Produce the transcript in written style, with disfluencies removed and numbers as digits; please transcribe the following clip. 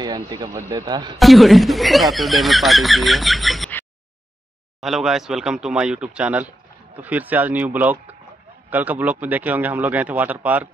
Aunty का birthday था, Saturday में पार्टी दी है। Hello guys, welcome to my YouTube channel. तो फिर से आज न्यू ब्लॉग। कल का ब्लॉग में देखे होंगे हम लोग गए थे वाटर पार्क।